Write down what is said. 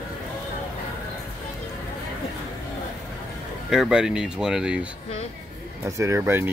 Everybody needs one of these. I said everybody needs.